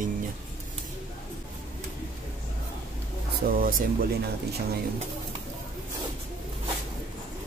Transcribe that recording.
Niya. So, assemble natin siya ngayon.